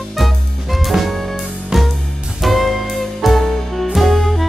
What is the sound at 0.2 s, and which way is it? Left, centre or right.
Music, centre.